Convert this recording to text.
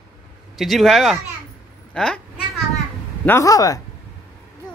चीजी भी खाएगा? हैं? ना खावे।